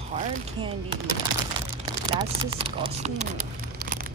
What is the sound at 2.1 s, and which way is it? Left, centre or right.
Speech, centre.